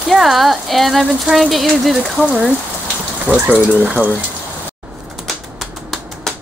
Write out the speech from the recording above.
Yeah, and I've been trying to get you to do the cover. What trying to do the cover?